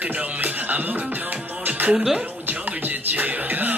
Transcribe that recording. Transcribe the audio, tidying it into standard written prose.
좋은데?